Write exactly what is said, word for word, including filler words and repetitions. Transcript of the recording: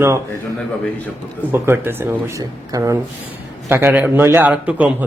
এই জন্য ভাবে হিসাব করতেছে। করতেছেন অবশ্যই, কারণ টাকা নইলে আর একটু কম হতো।